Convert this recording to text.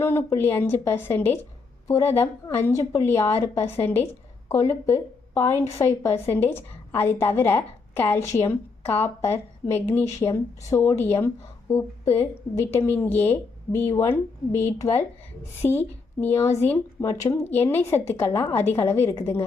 11.5%, புரதம் 5.6%, கொழுப்பு 0.5%. அது தவிர calcium, copper, magnesium, sodium, உப்பு, vitamin A, B1, B12, C, niacin மற்றும் எண்ணெய் சத்துக்கள்லாம் அதிக அளவு இருக்குதுங்க.